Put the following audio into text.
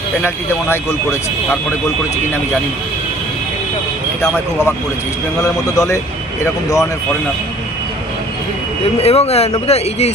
পেনাল্টিতে মনে হয় গোল করেছে, তারপরে গোল করেছে কিনা আমি জানি না। এটা আমায় খুব অবাক করেছে, ইস্টবেঙ্গলের মতো দলে এরকম ধরনের ফরেনার। এবং নবিদা, এই যে